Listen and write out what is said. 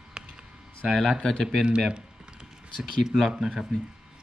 สายรัดก็จะเป็นแบบ สคริปต์ล็อกนะครับนี่